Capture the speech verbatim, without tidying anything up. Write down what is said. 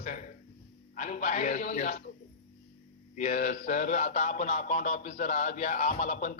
Sir आणि बाहेर जेवण Yes, yes. जास्त होतं. येस सर, आता आपण अकाउंट ऑफिसर आहात, या आम्हाला पण.